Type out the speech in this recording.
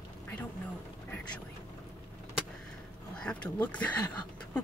I don't know, actually. I'll have to look that up.